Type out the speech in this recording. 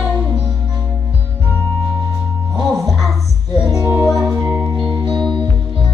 En face de toi.